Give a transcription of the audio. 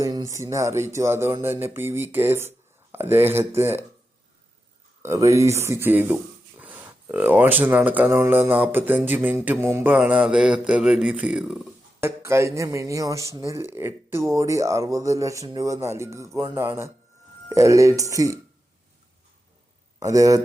വിൻസിനെ അറിയിച്ചു. അതുകൊണ്ട് തന്നെ PBKS അദ്ദേഹത്തെ റിലീസ് ചെയ്തു. ഓക്ഷൻ നടക്കാനുള്ള 45 മിനിറ്റ് മുമ്പാണ് അദ്ദേഹത്തെ റിലീസ് ചെയ്തത്. കഴിഞ്ഞ മിനി ഓക്ഷനിൽ 8 കോടി 60 ലക്ഷം രൂപ നൽകിക്കൊണ്ടാണ് LHC അദ്ദേഹത്തെ.